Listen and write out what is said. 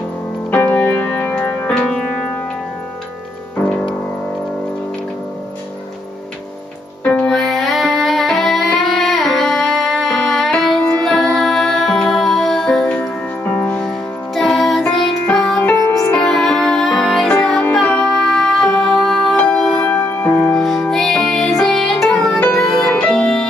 Where is love? Does it fall from skies above? Is it underneath?